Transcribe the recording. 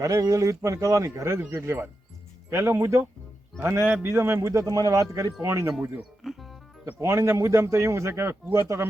ઘરે વીજળી ઉત્પન્ન કરવાની, ઘરે જ ઉપયોગ લેવાની, પહેલો મુદ્દો. અને બીજો મેં મુદ્દો તમને વાત કરી પાણીનો મુદ્દો. તો પાણીના મુદ્દામાં તો એવું છે કે કુવા તો.